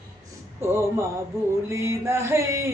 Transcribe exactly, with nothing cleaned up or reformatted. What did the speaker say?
ও মা ভুলি নাই।